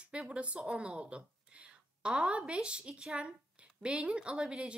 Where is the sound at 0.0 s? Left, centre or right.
Right.